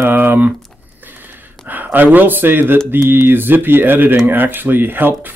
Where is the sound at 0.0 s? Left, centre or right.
Right.